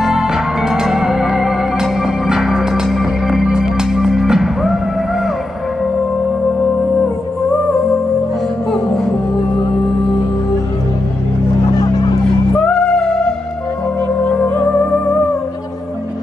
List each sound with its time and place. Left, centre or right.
0.0 s music: centre
12.5 s music: centre
14.2 s music: left